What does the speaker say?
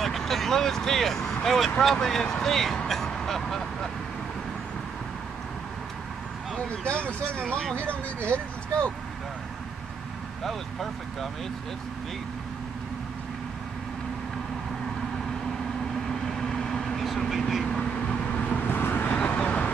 Blew his tee. It was probably his teeth. Well, if it's down the center alone, he don't need to hit it. Let's go. That was perfect, Tommy. It's deep. This will be deeper.